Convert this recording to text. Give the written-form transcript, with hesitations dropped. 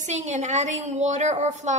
And adding water or flour.